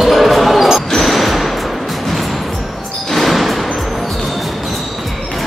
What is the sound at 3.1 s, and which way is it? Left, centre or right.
Music, centre.